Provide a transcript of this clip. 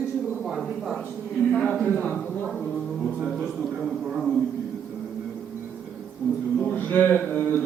Виховання, так. Так, ну, Бо це точно окремою програмою не піде, це не це функціонал. Дуже.